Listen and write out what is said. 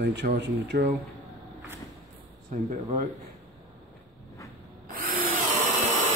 Same charge on the drill, same bit of oak.